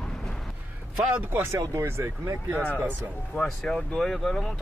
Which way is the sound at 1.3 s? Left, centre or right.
Right.